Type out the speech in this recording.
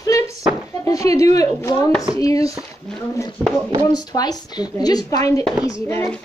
Flips. If you do it once, you just once, twice, you just find it easy then.